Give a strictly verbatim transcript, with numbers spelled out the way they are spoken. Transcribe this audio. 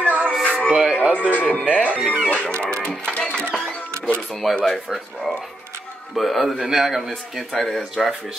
But other than that, let me just walk out my room. Go to some white light first of all. But other than that, I got this skin tight ass dry fish.